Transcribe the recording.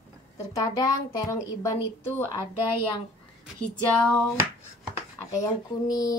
Terkadang terong iban itu ada yang hijau, ada yang kuning.